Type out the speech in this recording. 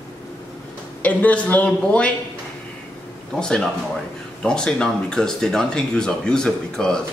And this little boy, don't say nothing, alright? Don't say nothing because they don't think you're abusive because.